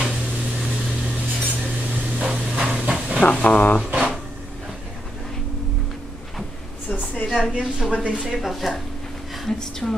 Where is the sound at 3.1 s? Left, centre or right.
Left.